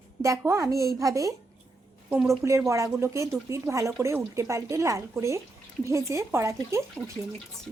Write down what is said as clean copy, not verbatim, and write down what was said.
দেখো আমি এইভাবে কুমড়ো ফুলের বড়াগুলোকে দুপিঠ ভালো করে উল্টে পাল্টে লাল করে ভেজে কড়া থেকে উঠিয়ে নিচ্ছি।